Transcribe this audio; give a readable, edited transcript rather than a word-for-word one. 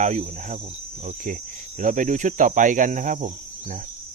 อยู่นะครับผมโอเคเดี๋ยวเราไปดูชุดต่อไปกันนะครับผมนะ